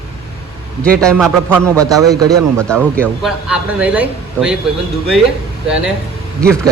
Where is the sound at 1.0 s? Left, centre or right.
Centre.